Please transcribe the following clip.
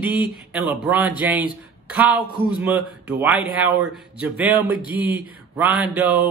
And LeBron James, Kyle Kuzma, Dwight Howard, JaVale McGee, Rondo.